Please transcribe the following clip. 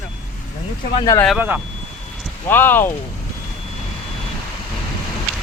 धनुष्यबाण झाला आहे बघा. वाव.